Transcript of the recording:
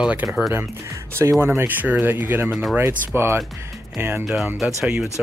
That could hurt him. So you want to make sure that you get him in the right spot, and that's how you would.